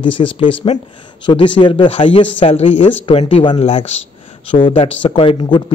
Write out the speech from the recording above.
This is placement. So this year the highest salary is 21 lakhs. So that's a quite good.